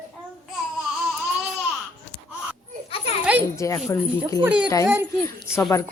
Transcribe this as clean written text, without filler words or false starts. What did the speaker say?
এই যে এখন বিকেলের টাইম, সবার।